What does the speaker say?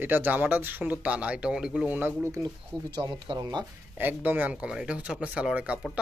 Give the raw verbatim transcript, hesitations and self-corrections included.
এটা জামাটা সুন্দর তা না, এটা এগুলো ওনাগুলো কিন্তু খুবই চমৎকার ওনা, একদমই আনকমন। এটা হচ্ছে আপনার সালোয়ারের কাপড়টা।